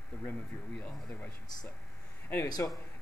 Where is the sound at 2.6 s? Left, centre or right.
Left.